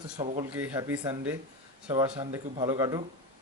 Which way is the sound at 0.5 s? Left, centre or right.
Centre.